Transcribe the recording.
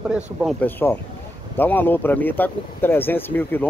Preço bom, pessoal. Dá um alô pra mim, tá com 300 mil quilômetros.